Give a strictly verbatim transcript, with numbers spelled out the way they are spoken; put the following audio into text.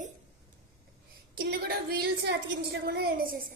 కింద కూడా వీల్స్ అతికించడం కూడా నేనే చేశాను.